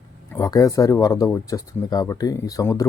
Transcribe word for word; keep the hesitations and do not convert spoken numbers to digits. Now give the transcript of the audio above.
ఒకేసారి వరద వచ్చేస్తుంది కాబట్టి ఈ సముద్రం.